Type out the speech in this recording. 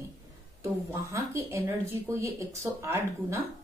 तो वहां की एनर्जी को ये 108 गुना।